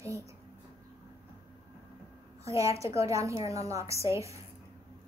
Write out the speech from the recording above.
Pink. Okay, I have to go down here and unlock safe.